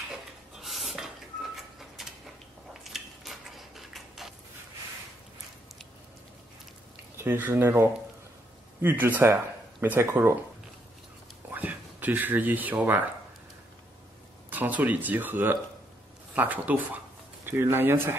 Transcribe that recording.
这是那种预制菜啊，梅菜扣肉。我天，这是一小碗糖醋里脊和辣炒豆腐，这是烂腌菜。